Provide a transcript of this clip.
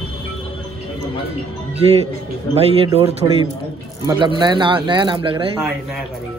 ये भाई ये डोर थोड़ी मतलब नया नाम लग रहा है। हाँ, ये नया कारीगर।